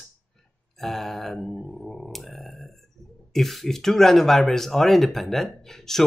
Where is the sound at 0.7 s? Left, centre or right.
Centre.